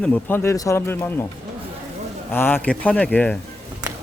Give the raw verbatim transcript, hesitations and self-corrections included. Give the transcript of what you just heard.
근데 뭐 파는데 이리 사람들 많노? 아, 개 파네, 개.